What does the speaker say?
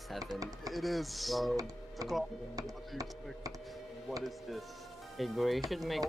Heaven. It is. Well, The call. What do you expect? What is this? Hey, Gray, you should make